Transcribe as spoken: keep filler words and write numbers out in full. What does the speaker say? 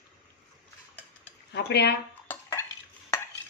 આપણે આ.